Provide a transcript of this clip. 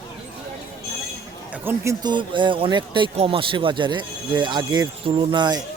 এখন কিন্তু অনেকটাই কম আসে বাজারে, যে আগের তুলনায়।